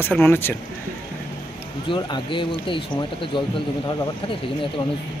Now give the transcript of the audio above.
Sir মনে হচ্ছেন? পুজোর আগে বলতে এই সময়টাতে জল টল জমে থাকার ব্যাপার থাকে, সেই জন্য যাতে মানুষ।